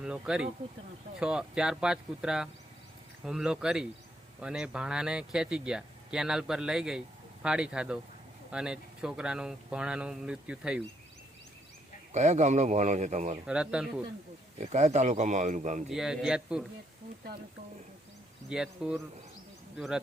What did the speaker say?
હુમલો કરી 4-5 કૂતરા હુમલો કરી અને ભાણાને ખેંચી ગયા, કેનાલ પર લઈ ગઈ, ફાડી ખાધો અને છોકરાનું ભાણાનું મૃત્યુ થયું. કયા ગામનો ભાણો છે તમારો? રતનપુર. એ કયા તાલુકામાં આવેલું ગામ છે? જેતપુર. જેતપુર.